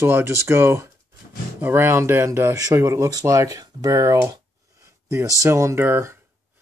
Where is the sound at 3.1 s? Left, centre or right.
Right.